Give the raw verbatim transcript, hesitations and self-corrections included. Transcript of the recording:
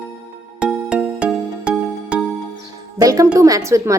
Welcome to Maths with.